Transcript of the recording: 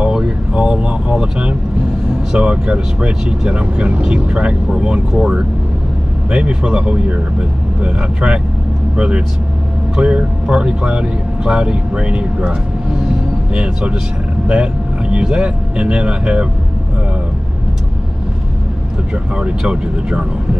All year, all the time. So I've got a spreadsheet that I'm going to keep track for one quarter, maybe for the whole year, but I track whether it's clear, partly cloudy, cloudy, rainy, or dry. And so just that, I use that, and then I have I already told you the journal.